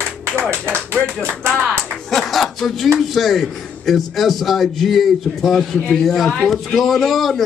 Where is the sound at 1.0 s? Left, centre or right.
Right.